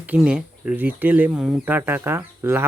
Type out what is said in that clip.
কিনে রিটেলে মোটা টাকা লাভ।